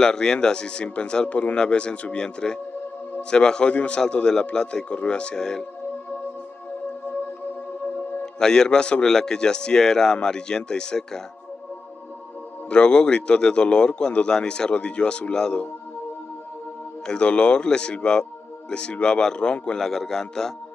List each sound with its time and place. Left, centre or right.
0.0 s a man's voice: centre
8.4 s a man's voice: centre
12.6 s a man's voice: left
17.0 s a man's voice: centre